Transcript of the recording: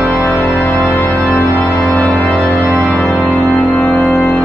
(no speech)